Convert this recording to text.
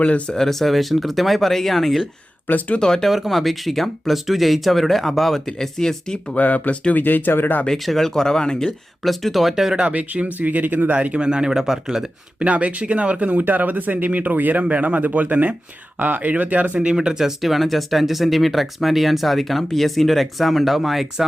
Reservation. കൃത്യമായി പറയുകയാണെങ്കിൽ +2 തോറ്റവർക്കും അപേക്ഷിക്കാം. +2 ജയിച്ചവരുടെ അഭാവത്തിൽ SC ST +2 വിജയിച്ചവരുടെ അപേക്ഷകൾ കുറവാണെങ്കിൽ +2 തോറ്റവരുടെ അപേക്ഷയും സ്വീകരിക്കുന്നതായിരിക്കുമെന്നാണ് ഇവിടെ പറഞ്ഞിട്ടുള്ളത്. പിന്നെ അപേക്ഷിക്കുന്നവർക്ക് 160 സെൻറ്റിമീറ്റർ ഉയരം വേണം. അതുപോലെ തന്നെ 76 സെൻറ്റിമീറ്റർ ചെസ്റ്റ് വേണം. Chest 5 centimetre expand ചെയ്യാൻ സാധിക്കണം. PSCന്റെ ഒരു എക്സാം ഉണ്ടാവും. ആ എക്സാം.